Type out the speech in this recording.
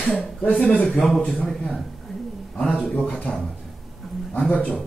뺄셈에서 교환 법칙 성립해야 안 해? 안 하죠. 이거 같아 안 같아요? 안 같죠?